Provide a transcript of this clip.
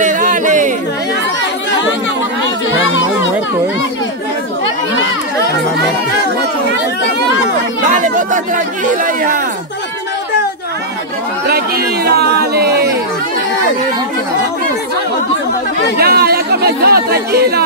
Dale. Animal muerto es. Animal muerto. Dale, vos estás tranquila, hija. Tranquila, dale. Ya comenzó, tranquila.